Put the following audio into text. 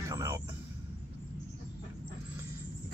Come out.